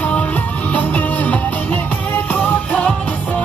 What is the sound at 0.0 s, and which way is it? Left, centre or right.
Music, left.